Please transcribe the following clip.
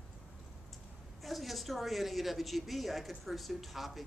As a historian at UWGB, I could pursue topics